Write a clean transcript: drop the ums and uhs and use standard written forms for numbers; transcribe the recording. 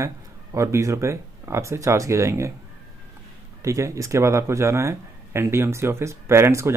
है और 20 रुपये आपसे चार्ज किए जाएंगे। ठीक है, इसके बाद आपको जाना है NDMC office, parents को।